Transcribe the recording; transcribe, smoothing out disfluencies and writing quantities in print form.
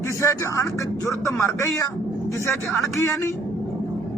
کسے چ انکھ جرأت مر گئی آ؟ کسے چ انکھ ہی ہے نہیں۔